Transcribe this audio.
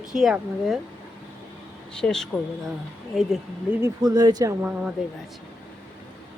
দেখিয়ে আপনাদের শেষ করবো। দাঁড়ান, এই দেখুন লিলি ফুল হয়েছে আমাদের গাছে।